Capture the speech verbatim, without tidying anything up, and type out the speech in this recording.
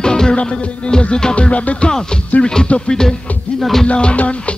Yes, it a because Tiriki Tuffy day inna the land and.